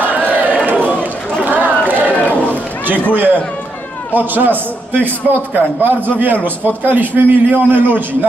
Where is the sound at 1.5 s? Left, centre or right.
Right.